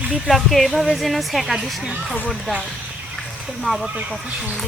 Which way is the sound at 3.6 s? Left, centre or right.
Centre.